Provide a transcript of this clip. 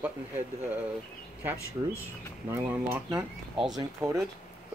Buttonhead cap screws, nylon lock nut, all zinc coated.